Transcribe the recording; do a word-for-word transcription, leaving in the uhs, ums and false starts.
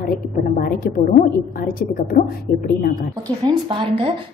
அரை இப்போ நம்ம அரைக்க போகிறோம். இப் அரைச்சதுக்கப்புறம் எப்படி நான் காட்டுறேன். ஓகே ஃப்ரெண்ட்ஸ், பாருங்கள்.